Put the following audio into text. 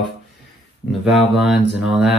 And the valve lines and all that.